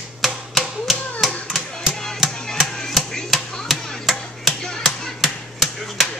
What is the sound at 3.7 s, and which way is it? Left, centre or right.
Chop, centre.